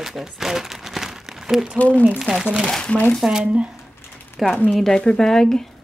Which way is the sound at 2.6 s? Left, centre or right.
Centre.